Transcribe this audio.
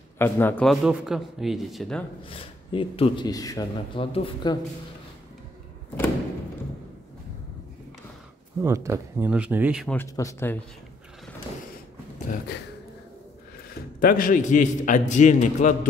Одна кладовка, видите, да? И тут есть еще одна кладовка. Вот так, ненужную вещь можете поставить. Так. Также есть отдельный кладовка.